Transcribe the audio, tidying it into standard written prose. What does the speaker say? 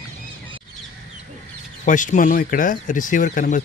First మనం ఇక్కడ receiver.